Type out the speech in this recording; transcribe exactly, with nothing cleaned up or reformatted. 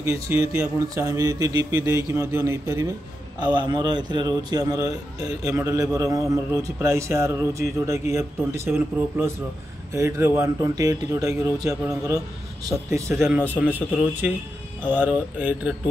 କିଛି ଯଦି ଆପଣ ଚାହିଁବେ ଯଦି ଡି ପି ଦେଇକି ମଧ୍ୟ ନେଇପାରିବେ। ଆଉ ଆମର ଏଥିରେ ରହୁଛି ଆମର ଏ ମଡ଼େଲ ଆମର ରହୁଛି ପ୍ରାଇସ୍ ଆର ରହୁଛି ଯେଉଁଟାକି F twenty seven pro ପ୍ଲସ୍ର ଏଇଟ୍ରେ one twenty eight, ଯେଉଁଟାକି ରହୁଛି ଆପଣଙ୍କର ସତେଇଶ ହଜାର ନଅଶହ ଅନେଶତ ରହୁଛି। ଆଉ ଆର ଏଇଟ୍ରେ ଟୁ।